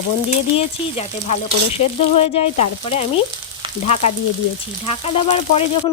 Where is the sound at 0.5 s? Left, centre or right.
Left.